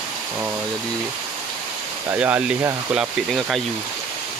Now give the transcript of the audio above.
Oh, jadi tak payah alih lah, aku lapik dengan kayu.